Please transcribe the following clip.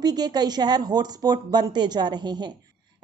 के कई शहर हॉटस्पॉट बनते जा रहे हैं।